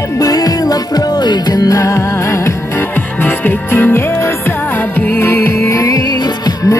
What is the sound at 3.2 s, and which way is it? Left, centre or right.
Music, left.